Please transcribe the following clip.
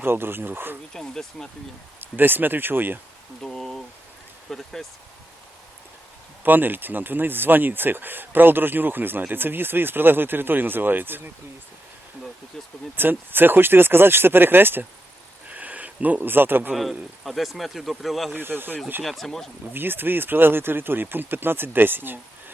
Правил дорожнього руху. Так, звичайно, 10 метрів є. 10 метрів чого є? До перехрестя. Пане лейтенант, ви навіть звані цих правил дорожнього руху не знаєте. Це в'їзд виїзд з прилеглої території називається. Сквозний проїзд. Да, тут є сквозний Це хочете ви сказати, що це перехрестя? Ну, завтра А 10 метрів до прилеглої території зупинятися можна? В'їзд виїзд з прилеглої території, пункт 15.10. Ну.